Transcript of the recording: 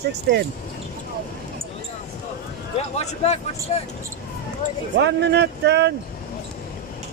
16. Yeah, watch your back, watch your back. 1 minute 10.